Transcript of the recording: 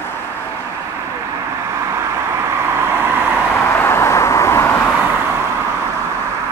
(no speech)